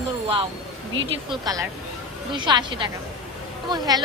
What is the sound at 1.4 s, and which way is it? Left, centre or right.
A woman's voice, centre.